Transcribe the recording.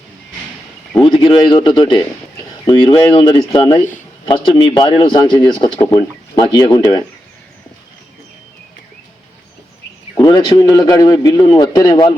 బూత్కి 25 ఓట్లతోటే నువ్వు 2500 ఇస్తా అన్నాయి. ఫస్ట్ మీ భార్యలకు శాంక్షన్ చేసుకొచ్చుకోపోండి, మాకు ఇవ్వకుంటేవే. గృహలక్ష్మి ఇళ్ళ కాడికి పోయి బిల్లు నువ్వు వస్తేనే వాళ్ళు.